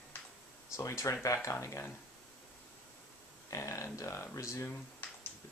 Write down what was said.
So let me turn it back on again and resume.